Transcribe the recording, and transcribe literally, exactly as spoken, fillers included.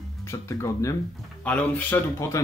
Przed tygodniem, ale on wszedł potem.